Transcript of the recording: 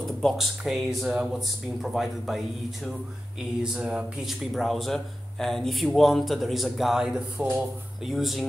The box case, what's being provided by Yii2 is a PHP browser, and if you want, there is a guide for using